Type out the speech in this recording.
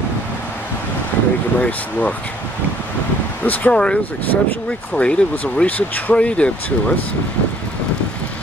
Take a nice look. This car is exceptionally clean. It was a recent trade-in to us.